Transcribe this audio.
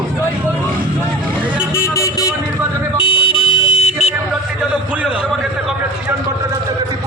এই আসন্ন লোকসভা নির্বাচনে যাদবপুর লোকসভা ক্ষেত্রে কমরেড সৃজন ভট্টাচার্যকে।